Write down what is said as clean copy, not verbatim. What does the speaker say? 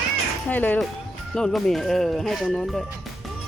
ให้เลยลูกโน่นก็มี เออ ให้ตรงโน้นด้วย